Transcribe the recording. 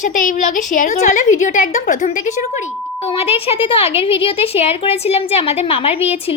সাথে এই ব্লগে শেয়ার করব। চলো ভিডিওটা একদম প্রথম থেকে শুরু করি। তোমাদের সাথে তো আগের ভিডিওতে শেয়ার করেছিলাম যে আমাদের মামার বিয়ে ছিল।